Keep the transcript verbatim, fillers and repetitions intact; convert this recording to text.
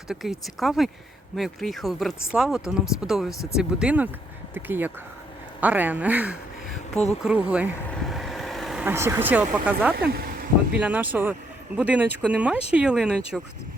Такий цікавий. Ми як приїхали в Братиславу, то нам сподобався цей будинок, такий як арена, полукруглий. А ще хотіла показати, от біля нашого будиночку немає ще ялиночок.